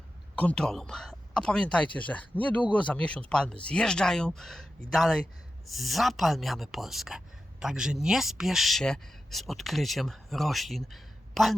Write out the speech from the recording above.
Kontrolą. A pamiętajcie, że niedługo, za miesiąc palmy zjeżdżają i dalej zapalmiamy Polskę. Także nie spiesz się z odkryciem roślin palmiastych.